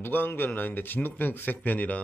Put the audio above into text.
무광변은 아닌데 진녹색 변이라.